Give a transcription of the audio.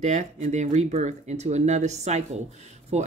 Death and then rebirth into another cycle for